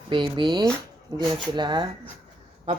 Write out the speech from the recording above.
Baby, hindi na sila.